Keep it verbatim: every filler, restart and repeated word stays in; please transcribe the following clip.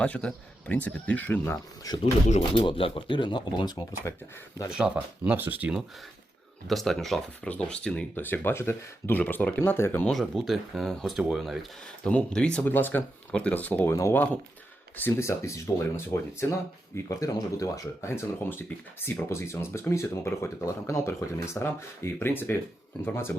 Бачите, в принципі, тишина, що дуже-дуже важливо для квартири на Оболонському проспекті. Далі шафа на всю стіну. Достатньо шафи впродовж стіни. Тобто, як бачите, дуже простора кімната, яка може бути е, гостьовою навіть. Тому дивіться, будь ласка, квартира заслуговує на увагу. сімдесят тисяч доларів на сьогодні ціна, і квартира може бути вашою. Агенція нерухомості «Пік». Всі пропозиції у нас без комісії, тому переходьте в телеграм-канал, переходьте на інстаграм, і, в принципі, інформація буде.